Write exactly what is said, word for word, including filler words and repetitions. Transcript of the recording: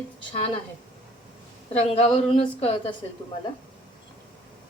छान आहे, रंगावरूनच कळत असेल तुम्हाला.